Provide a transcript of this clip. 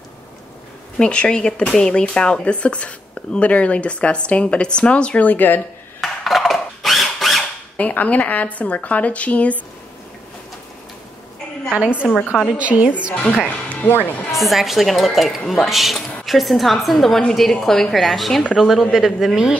Make sure you get the bay leaf out. This looks literally disgusting, but it smells really good. I'm gonna add some ricotta cheese. Adding some ricotta cheese. Okay, warning. This is actually gonna look like mush. Tristan Thompson, the one who dated Khloe Kardashian, put a little bit of the meat.